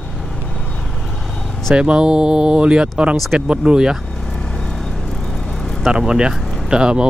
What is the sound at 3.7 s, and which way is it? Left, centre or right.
Speech, centre.